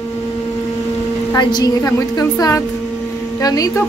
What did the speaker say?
Tadinho, ele tá muito cansado. Eu nem tô